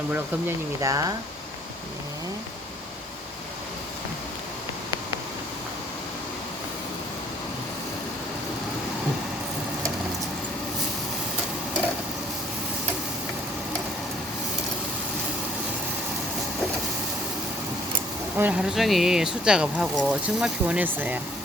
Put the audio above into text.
물론 금년입니다. 네. 오늘 하루 종일 수작업하고 정말 피곤했어요.